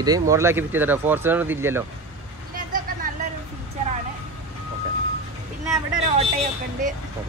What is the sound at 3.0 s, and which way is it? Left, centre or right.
Vehicle, right.